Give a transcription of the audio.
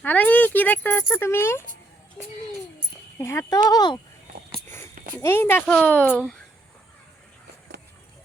আরে কি দেখতে পাচ্ছ তুমি? হ্যাঁ তো, এই দেখো।